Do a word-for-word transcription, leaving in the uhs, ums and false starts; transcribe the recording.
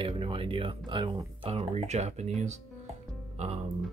I have no idea. I don't I don't read Japanese. Um,